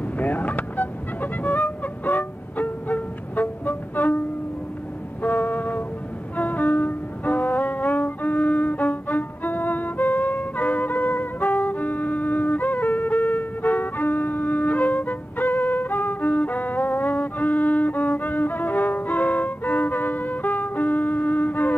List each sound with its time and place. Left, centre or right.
0.2 s music: left
5.2 s music: left